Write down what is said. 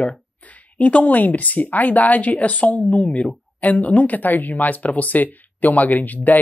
Então lembre-se, a idade é só um número. Nunca é tarde demais para você ter uma grande ideia.